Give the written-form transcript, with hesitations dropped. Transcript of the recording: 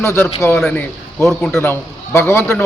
జరుపుకోవాలని కోరుకుంటున్నాము. భగవంతుని.